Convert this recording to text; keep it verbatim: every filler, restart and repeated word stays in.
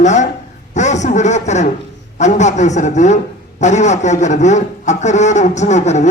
பேசக்கூடிய திறன், அன்பா பேசுறது, பரிவா கேட்கறது, அக்கறையோடு உற்று நோக்கிறது.